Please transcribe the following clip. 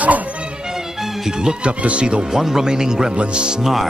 He looked up to see the one remaining gremlin snarl.